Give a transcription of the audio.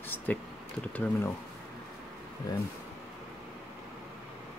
Stick to the terminal. Then.